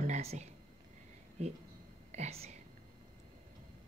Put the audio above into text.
ऐसे, ये ऐसे।